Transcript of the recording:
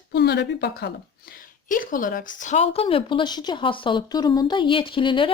Bunlara bir bakalım. İlk olarak salgın ve bulaşıcı hastalık durumunda yetkililere